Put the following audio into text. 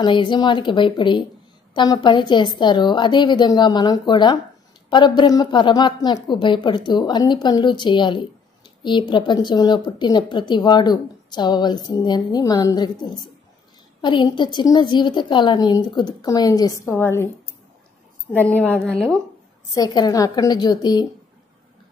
తన యజమానికి భయపడి తమ పని చేస్తారో అదేవిధంగా మనం కూడా పరబ్రహ్మ పరమాత్మకు భయపడుతూ అన్ని పనులు చేయాలి. ఈ ప్రపంచంలో పుట్టిన ప్రతి వాడు చావవలసిందేనని మనందరికీ తెలుసు. మరి ఇంత చిన్న జీవితకాలాన్ని ఎందుకు దుఃఖమయం చేసుకోవాలి? ధన్యవాదాలు. సేకరణ అఖండ జ్యోతి.